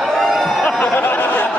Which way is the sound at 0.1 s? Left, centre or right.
Centre.